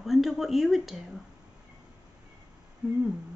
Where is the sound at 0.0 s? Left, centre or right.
Centre.